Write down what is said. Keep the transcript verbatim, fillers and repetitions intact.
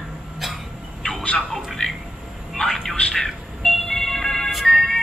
Doors are opening. Mind your step.